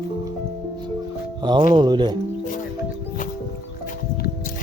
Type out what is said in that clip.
ആവണുള്ളൂ അല്ലേ?